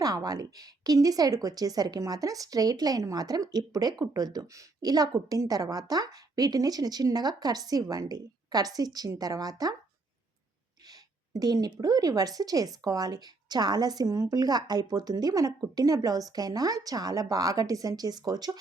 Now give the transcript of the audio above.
రావాలి. కింది సైడ్కి వచ్చేసరికి మాత్రం స్ట్రైట్ లైన్ మాత్రం ఇప్పుడే కుట్టొద్దు. ఇలా కుట్టిన తర్వాత వీటిని చిన్న చిన్నగా కట్స్ ఇవ్వండి. కట్స్ ఇచ్చిన తర్వాత దీన్ని ఇప్పుడు రివర్స్ చేసుకోవాలి. చాలా సింపుల్గా అయిపోతుంది. మనకు కుట్టిన బ్లౌజ్కైనా చాలా బాగా డిజైన్ చేసుకోవచ్చు.